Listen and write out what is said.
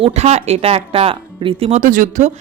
ওঠা এটা একটা রীতিমতো যুদ্ধ।